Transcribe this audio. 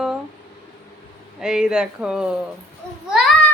এই দেখো।